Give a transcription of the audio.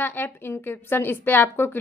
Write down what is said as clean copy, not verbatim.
App encryption, इस पर आपको।